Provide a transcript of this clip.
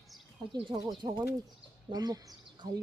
하긴 저건 너무.